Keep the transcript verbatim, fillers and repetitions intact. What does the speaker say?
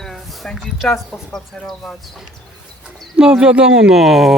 Spędzić czas, pospacerować. No wiadomo, no.